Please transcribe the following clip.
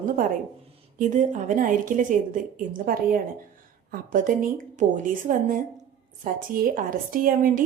പറയും. ഇത് അവനായിരിക്കില്ല ചെയ്തത് എന്ന് പറയാണ്. അപ്പോൾ തന്നെ പോലീസ് വന്ന് സച്ചിയെ അറസ്റ്റ് ചെയ്യാൻ വേണ്ടി.